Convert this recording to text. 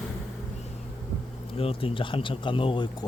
이것도 이제 한참 까놓고 있고.